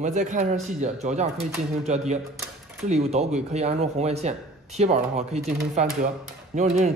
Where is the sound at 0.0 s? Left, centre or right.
Right.